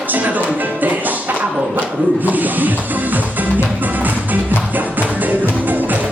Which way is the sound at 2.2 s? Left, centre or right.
Right.